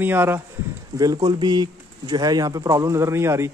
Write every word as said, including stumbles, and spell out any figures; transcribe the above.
नहीं आ रहा, बिल्कुल भी जो है यहाँ पे प्रॉब्लम नज़र नहीं आ रही।